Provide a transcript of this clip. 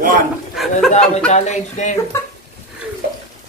One. Maganda, may challenge game.